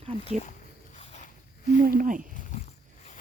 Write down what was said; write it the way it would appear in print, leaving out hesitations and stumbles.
คร้านเก็บ หน่วยน้อย